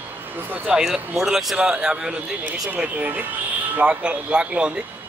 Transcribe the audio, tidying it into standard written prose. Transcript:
చూసుకోవచ్చు. 3,50,000 ఉంది, నెగోషియబుల్ అవుతుంది. ఇది బ్లాక్లో ఉంది.